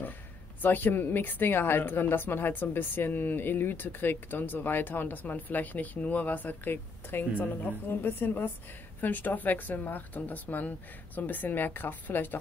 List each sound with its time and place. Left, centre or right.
0.6 s a woman's voice: left